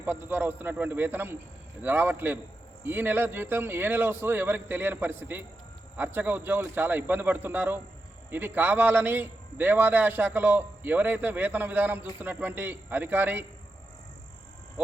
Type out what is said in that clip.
పద్ధతి ద్వారా వస్తున్నటువంటి వేతనం రావట్లేదు. ఈ నెల జీతం ఏ నెల వస్తుందో ఎవరికి తెలియని పరిస్థితి. అర్చక ఉద్యోగులు చాలా ఇబ్బంది పడుతున్నారు. ఇది కావాలని దేవాదాయ శాఖలో ఎవరైతే వేతన విధానం చూస్తున్నటువంటి అధికారి.